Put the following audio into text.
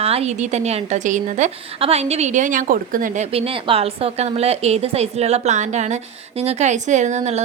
ആ രീതിയിൽ തന്നെയാണ് കേട്ടോ ചെയ്യുന്നത്. അപ്പോൾ അതിന്റെ വീഡിയോ ഞാൻ കൊടുക്കുന്നുണ്ട്. പിന്നെ വാൾസൊക്കെ നമ്മൾ ഏത് സൈസിലുള്ള പ്ലാന്റാണ് നിങ്ങൾക്ക് അയച്ചു തരുന്നതെന്നുള്ളത്.